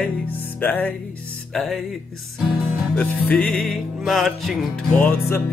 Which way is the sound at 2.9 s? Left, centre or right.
Left.